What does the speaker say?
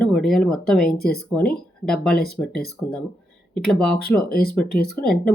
వడియాలు మొత్తం వేయించేసుకొని డబ్బాలు వేసి పెట్టేసుకుందాము. ఇట్లా బాక్స్లో వేసి పెట్టేసుకుని వెంటనే.